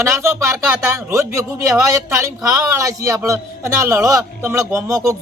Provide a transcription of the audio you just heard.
ના શું પારકા હતા, રોજ ભેગું બેહવા એક થાળીમાં ખાવા વાળા છીએ આપણે, અને આ લડો તો હમણાં ગામમાં કોક.